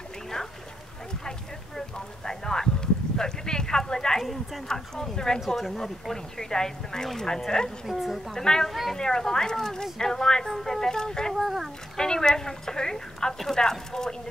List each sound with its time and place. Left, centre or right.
2.2 s a sound: centre
4.2 s a sound: centre
4.6 s a woman's voice: left
7.8 s speech: centre
8.5 s a woman's voice: left
11.3 s speech: centre
12.0 s a woman's voice: left